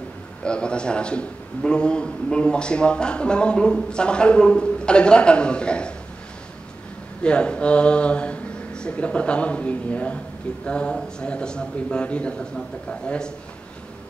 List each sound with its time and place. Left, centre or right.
0.4 s a man's voice: centre
7.2 s a man's voice: centre